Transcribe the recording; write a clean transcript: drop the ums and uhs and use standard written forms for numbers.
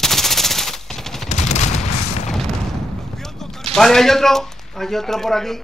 Vale, hay otro. Hay otro por aquí.